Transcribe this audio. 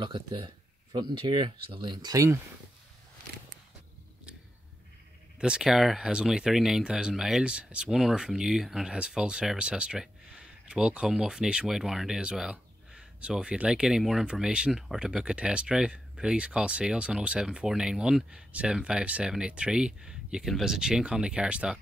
Look at the front interior, it's lovely and clean. This car has only 39,000 miles, it's one owner from new and it has full service history. It will come with nationwide warranty as well. So if you'd like any more information or to book a test drive, please call sales on 07491 75783. You can visit ShaneConnollyCars.com.